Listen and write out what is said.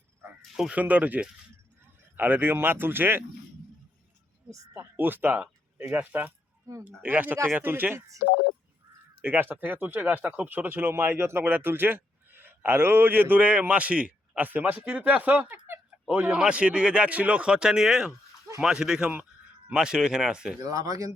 খুব সুন্দর হয়েছে। আর এদিকে মা তুলছে উস্তা। এই গাছটা থেকে তুলছে, এই গাছটা থেকে তুলছে। গাছটা খুব ছোট ছিল, মা এই যত্ন করে তুলছে। আর ওই যে দূরে মাসি আসছে। মাসি কি নিতে আসো? ওই যে মাসি এদিকে যাচ্ছিল খরচা নিয়ে, মাসি দেখে মাসি ওইখানে আছে। লাফা কিন্তু।